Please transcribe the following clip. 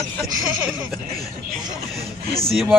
See you.